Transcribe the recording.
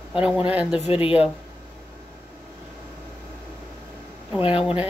I don't want to end the video. When I want to